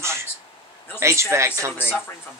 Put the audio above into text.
HVAC company.